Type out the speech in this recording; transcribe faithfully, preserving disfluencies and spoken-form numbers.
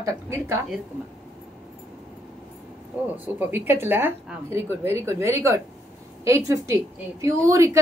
இருக்கா? இருக்கு மேம். ஓ, சூப்பர். இக்கத்துல. ஆமா. Very good, very good, very good. Eight fifty. Pure ikat.